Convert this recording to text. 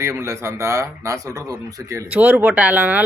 இல்ல சாந்தா, நான் சொல்றது ஒரு நிமிஷம் கேளு. சோறு போட்டாலும்.